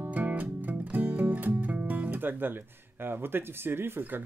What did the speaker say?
И так далее. Вот эти все рифы,